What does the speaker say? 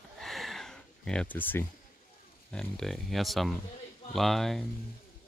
We have to see. And he has some lime.